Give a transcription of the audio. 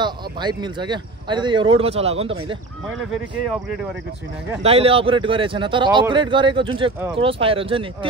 Vibe मिल्छ क्या। अहिले त यो रोडमा चलाएको नि त मैले फेरि केही अपग्रेड गरेको छुइनँ क्या। दाइले अपग्रेड गरेको छैन, तर अपग्रेड गरेको जुन चाहिँ क्रस फायर हुन्छ नि, त्यो।